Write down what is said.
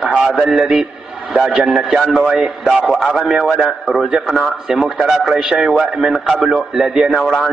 هذا الذي، دا جنتیان به وایي دا خو هغه میوه ده، رزقنا، چې موږ ته راکړی شوې وه، من قبل، له دې نه.